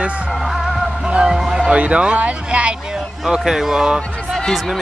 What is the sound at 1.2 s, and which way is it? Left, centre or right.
Speech, centre.